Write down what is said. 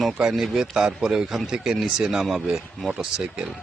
নৌকায় নিবে, তারপরে ওইখান থেকে নিচে নামাবে মোটরসাইকেল।